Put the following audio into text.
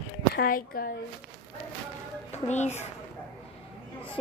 Hi guys, please.